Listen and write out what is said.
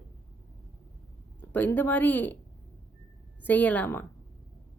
இப்போ இந்த மாதிரி செய்யலாமா?